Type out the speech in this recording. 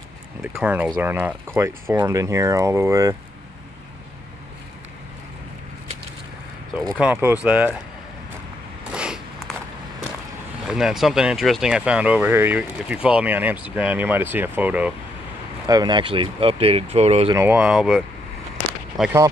The kernels are not quite formed in here all the way. So we'll compost that. And then something interesting I found over here, if you follow me on Instagram, you might have seen a photo. I haven't actually updated photos in a while, but my